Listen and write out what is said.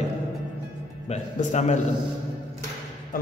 باستعمال.